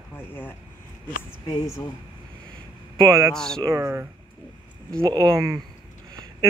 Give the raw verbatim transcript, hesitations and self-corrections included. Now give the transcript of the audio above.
Quite yet. This is basil. But that's or um.